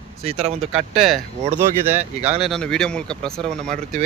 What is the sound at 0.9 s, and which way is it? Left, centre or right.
Speech, centre.